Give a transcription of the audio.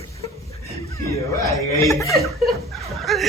ये बघ, आहे गाईज.